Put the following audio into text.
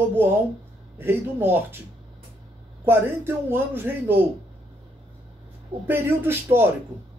Roboão, rei do norte. 41 anos reinou. O período histórico.